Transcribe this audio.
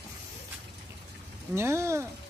Nie.